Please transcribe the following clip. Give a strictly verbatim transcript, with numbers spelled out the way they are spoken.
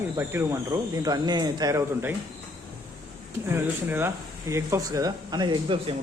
ఇది బట్టి రూమ్ అంటారు. దీంట్లో అన్నీ తయారవుతుంటాయి. చూసింది కదా, ఎగ్ పఫ్స్ కదా అన్న, ఎగ్ పఫ్స్ ఏమో.